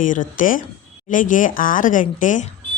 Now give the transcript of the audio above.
ಇರುತ್ತೆ. ಬೆಳಗ್ಗೆ 6 ಗಂಟೆ.